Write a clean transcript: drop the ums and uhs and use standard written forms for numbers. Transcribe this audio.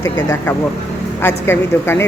থেকে দেখাবো। আজকে আমি দোকানে।